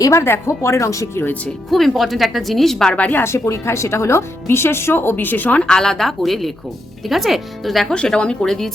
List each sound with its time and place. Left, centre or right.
0.0 s speech: left
1.7 s a woman's voice: centre
2.9 s speech: left
3.2 s speech: left
5.5 s a woman's voice: centre
7.9 s a woman's voice: centre